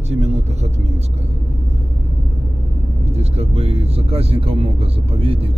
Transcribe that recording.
Минутах от Минска. Здесь как бы и заказников много, заповедников.